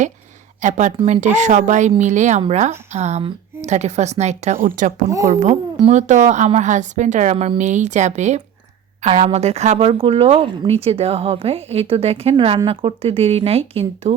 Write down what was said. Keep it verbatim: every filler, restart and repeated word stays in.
অ্যাপার্টমেন্টের সবাই মিলে আমরা থার্টি ফার্স্ট নাইটটা উদযাপন করব। মূলত আমার হাজব্যান্ড আর আমার মেয়েই যাবে, আর আমাদের খাবারগুলো নিচে দেওয়া হবে। এই তো দেখেন, রান্না করতে দেরি নাই, কিন্তু।